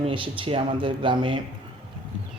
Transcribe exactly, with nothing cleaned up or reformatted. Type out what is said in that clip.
আমি এসেছি আমাদের গ্রামে।